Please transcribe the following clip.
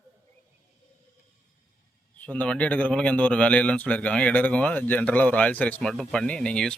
So இந்த வண்டி எடுக்கிறவங்களுக்கு எந்த ஒரு வேலையும் இல்லைன்னு சொல்லியிருக்காங்க. எடுக்கிறவங்க ஜென்ரலாக ஒரு ஆயில் சர்வீஸ் மட்டும் பண்ணி நீங்கள் யூஸ்.